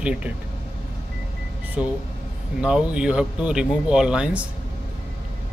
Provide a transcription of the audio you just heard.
Completed. So now you have to remove all lines.